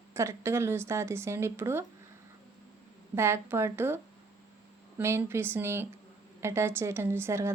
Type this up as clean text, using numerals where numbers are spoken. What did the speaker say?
కరెక్ట్గా లూజ్ దాకా తీసేయండి. ఇప్పుడు back part main పీస్ని attach చేయటం చూసారు కదా.